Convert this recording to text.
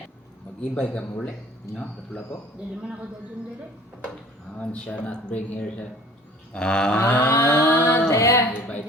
Mag-ibay ka muli. Inyo, Lapu-Lapu. Dili man ako dadun dire. Ah, siya not bring here siya. 아. Ah, there. E-bike.